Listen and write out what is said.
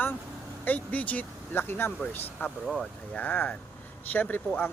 8-digit lucky numbers abroad. Ayan. Siyempre po ang